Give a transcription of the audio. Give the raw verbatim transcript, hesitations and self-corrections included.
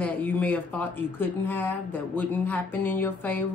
That you may have thought you couldn't have, that wouldn't happen in your favor.